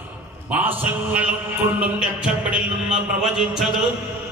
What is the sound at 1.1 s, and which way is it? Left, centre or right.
Speech, right.